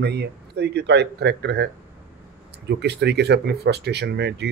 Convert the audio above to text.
नहीं है। इस तरीके का एक करेक्टर है जो किस तरीके से अपनी फ्रस्ट्रेशन में जी।